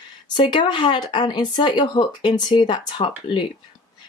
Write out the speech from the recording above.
So go ahead and insert your hook into that top loop.